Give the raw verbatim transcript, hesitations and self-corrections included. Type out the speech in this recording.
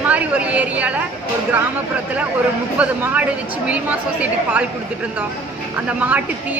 மாதிரி ஒரு ஏரியாவில் ஒரு கிராமப்புறத்தில் ஒரு முப்பது மாடு வச்சு மில்மா சொசைட்டி பால் கொடுத்துட்டு இருந்தோம். அந்த மாட்டு தீ.